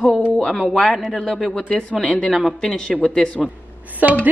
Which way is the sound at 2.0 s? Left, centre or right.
Left.